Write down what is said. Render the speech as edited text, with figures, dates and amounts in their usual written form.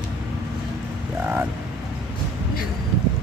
Yan.